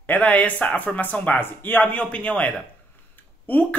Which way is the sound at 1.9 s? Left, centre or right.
Left.